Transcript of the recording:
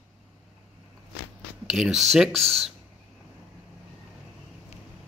Gain of 6.